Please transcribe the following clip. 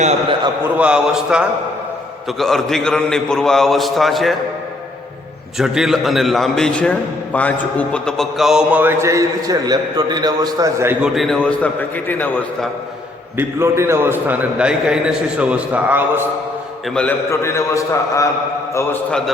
આપણે આ પૂર્વ અવસ્થા, તો કે અર્ધીકરણની પૂર્વ અવસ્થા છે, જટિલ અને લાંબી છે, પાંચ ઉપતબક્કાઓમાં વહેંચાયેલી છે. લેપ્ટોટીન અવસ્થા, ઝાયગોટીન અવસ્થા, પેકિટીન અવસ્થા, ડિપ્લોટીન અવસ્થા અને ડાયકાઇનેસિસ અવસ્થા. આ અવસ્થા, એમાં લેપ્ટોટીન અવસ્થા, આ અવસ્થા.